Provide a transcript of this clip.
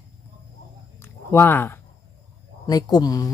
ว่า ในกลุ่ม